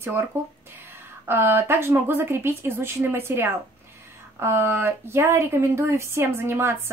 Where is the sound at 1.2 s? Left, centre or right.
Right.